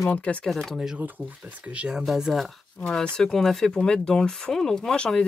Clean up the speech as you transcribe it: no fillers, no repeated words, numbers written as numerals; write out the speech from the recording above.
De cascade, attendez, je retrouve parce que j'ai un bazar. Voilà, ceux qu'on a fait pour mettre dans le fond. Donc moi, j'en ai